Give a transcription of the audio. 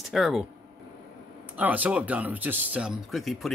Terrible. All right, so what I've done was just quickly put